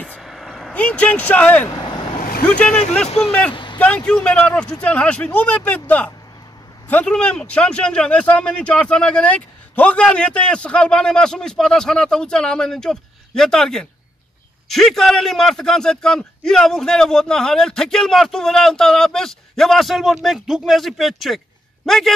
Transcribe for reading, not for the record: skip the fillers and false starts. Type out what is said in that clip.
Ինչ ենք շահել։ Բյուջեն ենք լցնում մեր կյանքի ու մեր առողջության հաշվին, ում է պետք դա։ Խնդրում եմ, Շամշյան ջան, այս ամեն ինչ արձանագրեք, թող գան, եթե ես սխալ բան եմ ասում, ինձ պատասխանատվության ամեն ինչով ենթարկեն։ Չի կարելի մարդկանց այդքան իրավունքները ոտնահարել, թքել մարդու վրա ընդհանրապես եւ ասել, որ մենք դուք մեզի պետք չեք։ Մենք։